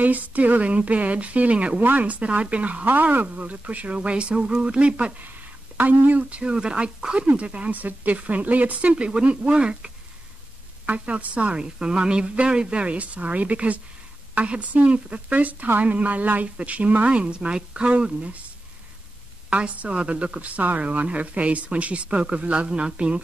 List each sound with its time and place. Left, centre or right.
0.0 s speech: right
1.8 s speech: right
2.9 s speech: right
5.8 s speech: right
6.4 s a woman's voice: right
7.7 s speech: right
8.9 s a woman's voice: right
19.5 s speech: right